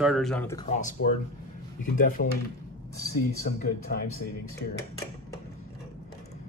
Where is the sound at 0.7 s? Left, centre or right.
Left.